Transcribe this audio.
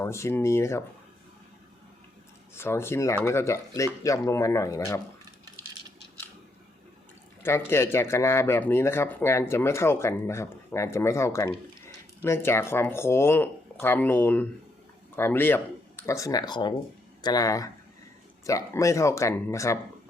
องชิ้นนี้นะครับ สองชิ้นหลังนี่ก็จะเล็กย่อมลงมาหน่อยนะครับ การแกะจากกะลาแบบนี้นะครับ งานจะไม่เท่ากันนะครับ งานจะไม่เท่ากัน เนื่องจากความโค้ง ความนูน ความเรียบลักษณะของกะลา จะไม่เท่ากันนะครับ